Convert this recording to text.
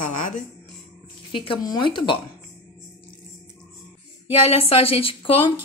Salada, que fica muito bom. E olha só, gente, como que